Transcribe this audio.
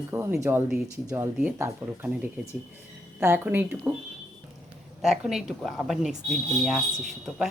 আমি জল দিয়েছি, জল দিয়ে তারপর ওখানে রেখেছি। তা এখন এইটুকু, আবার নেক্সট ভিডিও নিয়ে আসছি। সুতপা।